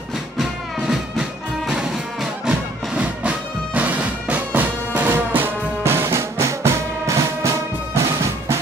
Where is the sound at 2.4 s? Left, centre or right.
Centre.